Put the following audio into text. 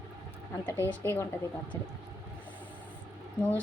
అంత టేస్టీగా ఉంటుంది పచ్చడి. నువ్వు.